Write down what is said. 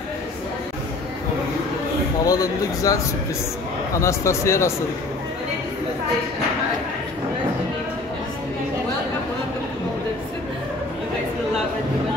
Havaalanında güzel sürpriz. Anastasia'ya rastladık. Welcome, welcome to Maldives. You guys will love it.